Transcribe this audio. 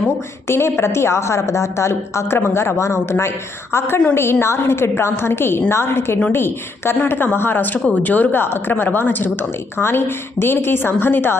తినే ప్రతి ఆహార పదార్థాలు అక్రమంగా రవాణా అవుతున్నాయి. అక్కడి నుండి నారాయణఖేడ్ ప్రాంతానికి, నారాయణఖేడ్ నుండి కర్ణాటక, మహారాష్ట్రకు జోరుగా అక్రమ రవాణా జరుగుతోంది. కానీ దీనికి సంబంధిత